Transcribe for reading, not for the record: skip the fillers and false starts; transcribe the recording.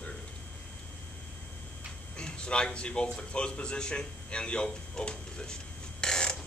There it is. So now I can see both the closed position and the open position.